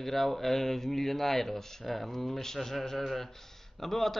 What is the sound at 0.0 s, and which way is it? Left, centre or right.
A man's voice, centre.